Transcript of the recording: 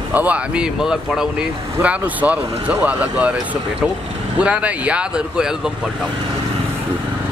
अब हामी मलाई पढाउने पुरानो सर हुनुहुन्छ, उहाँलाई गएर यसो भेटौँ, पुराना यादहरूको एल्बम पल्टाउँ।